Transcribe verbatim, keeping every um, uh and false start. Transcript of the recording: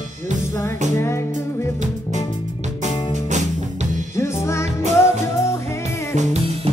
Just like Jack the Ripper, just like Mojo Hand.